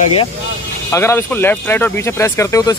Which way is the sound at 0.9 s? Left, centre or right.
Centre.